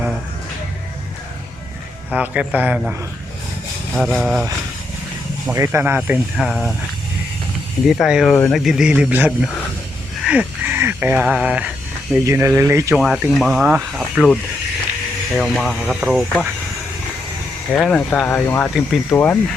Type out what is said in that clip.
Akit tayo na para makita natin, hindi tayo nagdi-daily vlog, no? Kaya medyo nalilate yung ating mga upload. Kaya mga katropa. Ayan, at yung ating pintuan.